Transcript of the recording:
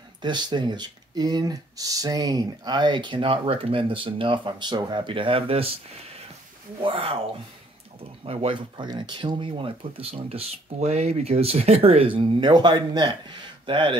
This thing is insane. I cannot recommend this enough. I'm so happy to have this. Wow. Although my wife is probably going to kill me when I put this on display because there is no hiding that. That